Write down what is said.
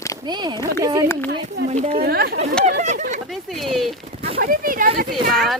นี่ต้องเดินอย่างนี้เหมือนเดิม คนที่สี่ คนที่สี่เดิน คนที่สี่มาแล้ว